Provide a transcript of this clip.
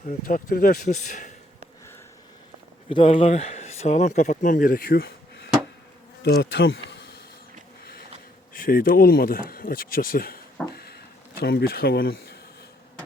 Yani takdir edersiniz. Bir de arıları sağlam kapatmam gerekiyor. Daha tam şeyde olmadı açıkçası. Tam bir havanın.